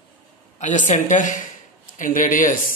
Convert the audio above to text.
As a center and radius.